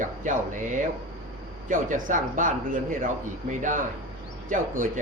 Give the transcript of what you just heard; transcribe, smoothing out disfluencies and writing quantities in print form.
จากเจ้าแล้ว เจ้าจะสร้างบ้านเรือนให้เราอีกไม่ได้ เจ้าเกิด